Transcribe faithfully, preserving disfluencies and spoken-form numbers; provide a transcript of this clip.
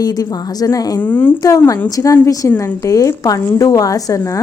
ఇది వాసన ఎంత మంచిగా అనిపించిందంటే పండు వాసన.